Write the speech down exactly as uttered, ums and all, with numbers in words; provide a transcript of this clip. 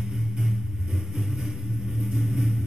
(no speech)